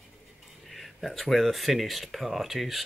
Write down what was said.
That's where the thinnest part is.